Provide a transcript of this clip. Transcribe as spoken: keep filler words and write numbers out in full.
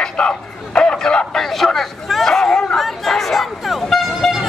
Porque las pensiones son una miseria.